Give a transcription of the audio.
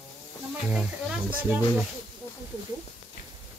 Nah, ada si ibunya.